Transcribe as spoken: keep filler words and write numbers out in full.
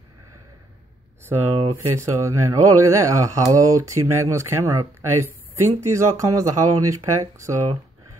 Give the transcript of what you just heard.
So, okay, so, and then, oh, look at that, a holo Team Magma's Camerupt. I think these all come with a holo in each pack, so.